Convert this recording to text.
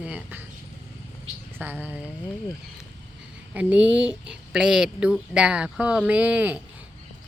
เนี่ย สาย อันนี้เปรตดุด่าพ่อแม่